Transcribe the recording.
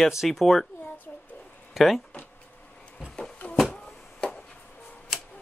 FC port? Yeah, it's right there. Okay.